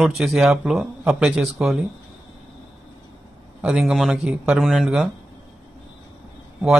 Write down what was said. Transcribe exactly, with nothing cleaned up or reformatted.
చేసి యాప్లో అప్లై చేసుకోవాలి. అది ఇంకా మనకి పర్మనెంట్గా.